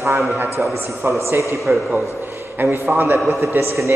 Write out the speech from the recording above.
Time we had to obviously follow safety protocols, and we found that with the Disconnect